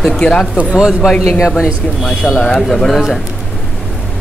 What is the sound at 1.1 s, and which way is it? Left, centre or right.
Speech, centre.